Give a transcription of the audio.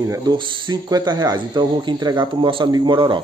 Dou R$ 50. Então eu vou aqui entregar pro nosso amigo Mororó.